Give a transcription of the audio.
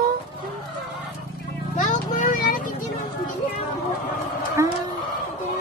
Mawag mo na lalaki dyan. Ah.